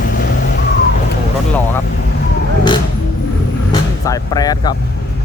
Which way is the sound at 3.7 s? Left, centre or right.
Centre.